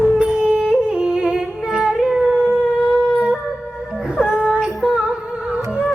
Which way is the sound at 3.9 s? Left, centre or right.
Centre.